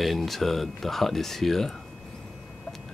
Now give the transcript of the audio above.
And the heart is here.